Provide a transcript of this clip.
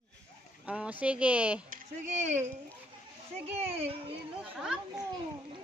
Oh, sige. Sige. Sige. Ilos, ano mo.